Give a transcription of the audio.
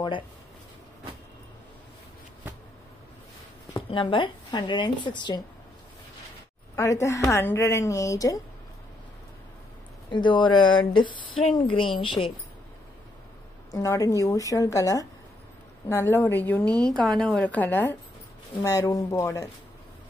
Border. Number 116. அடுத்து 118. இது ஒரு different green shade, not an usual colour. நல்ல ஒரு யுனிக்கான ஒரு colour, maroon border.